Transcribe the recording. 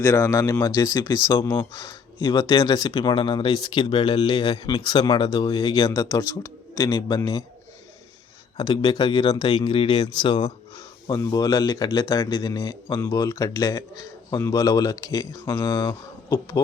ಇದ್ದೀರಾ? ನಾನು ನಿಮ್ಮ JCP Somu. ಇವತ್ತೇನು ರೆಸಿಪಿ ಮಾಡೋಣ ಅಂದರೆ, ಇಸ್ಕಿದ ಬೇಳೆಯಲ್ಲಿ ಮಿಕ್ಸರ್ ಮಾಡೋದು ಹೇಗೆ ಅಂತ ತೋರಿಸ್ಕೊಡ್ತೀನಿ ಬನ್ನಿ. ಅದಕ್ಕೆ ಬೇಕಾಗಿರೋಂಥ ಇಂಗ್ರೀಡಿಯೆಂಟ್ಸು, ಒಂದು ಬೌಲಲ್ಲಿ ಕಡಲೆ ತಗೊಂಡಿದ್ದೀನಿ, ಒಂದು ಬೌಲ್ ಕಡಲೆ, ಒಂದು ಬೌಲ್ ಅವಲಕ್ಕಿ, ಒಂದು ಉಪ್ಪು.